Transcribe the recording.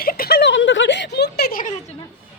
কালো অন্ধকার, মুখটাই দেখা যাচ্ছে না।